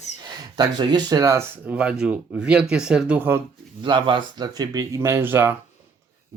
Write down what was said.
Także jeszcze raz, Wadziu, wielkie serducho dla Was, dla Ciebie i męża.